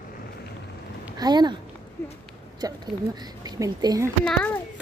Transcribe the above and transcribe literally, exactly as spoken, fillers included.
आया ना? चलो तो फिर मिलते हैं। ना।